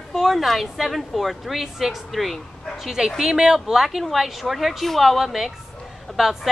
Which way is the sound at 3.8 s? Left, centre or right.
Centre.